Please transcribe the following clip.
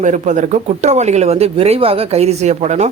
இருப்பதற்கு குற்றவாளிகளை வந்து விரைவாக கைது செய்யப்படணும்.